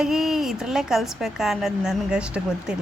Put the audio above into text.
ಇದರಲ್ಲೇ ಕಲಿಸ್ಬೇಕಾ ಅನ್ನೋದು ನನಗಷ್ಟು ಗೊತ್ತಿಲ್ಲ.